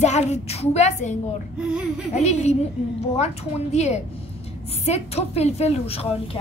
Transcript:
زردچوبه است انگار، ولی لیمو واقعا تندیه. 3 تا فلفل روش خالی.